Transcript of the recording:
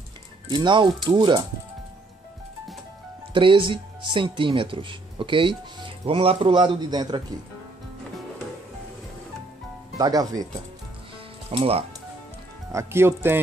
E na altura 13 centímetros, ok? Vamos lá para o lado de dentro aqui da gaveta. Vamos lá. Aqui eu tenho